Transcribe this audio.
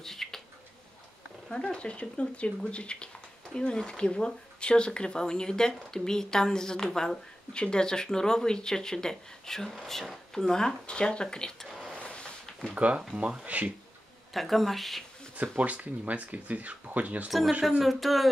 Гудзички. Раз, защипнув три гудзички. І вони такі, во, все закривав. Ніде тобі там не задувало. Чи де зашнуровується, чи де. Що, все. Ту нога вся закрита. Гамаші. Та гамаші. Це польське, німецьке, походження Це, слова. Що напевно, то.